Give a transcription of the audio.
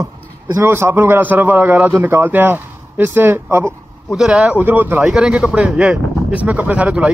इसमें वो साबुन वगैरह सर्फ वगैरह जो निकालते हैं इससे। अब उधर है, उधर वो धुलाई करेंगे कपड़े, ये इसमें कपड़े सारे धुलाई।